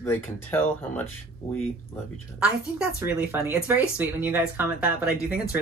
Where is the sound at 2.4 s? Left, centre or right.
Centre.